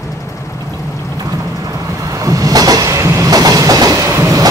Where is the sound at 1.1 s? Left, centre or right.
Right.